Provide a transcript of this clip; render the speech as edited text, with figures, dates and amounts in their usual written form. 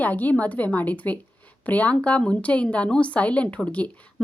ಮದುವೆ ಮಾಡಿದ್ವಿ. ಪ್ರಿಯಾಂಕಾ ಮುಂಚೆಯಿಂದಾನೂ ಸೈಲೆಂಟ್ ಹುಡುಗಿ.